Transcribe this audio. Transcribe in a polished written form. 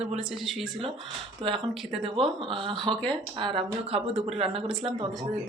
বলেছে, সে শুয়েছিল, তো এখন খেতে দেবো ওকে, আর আমিও খাবো। দুপুরে রান্না করেছিলাম, তোমাদের সাথে।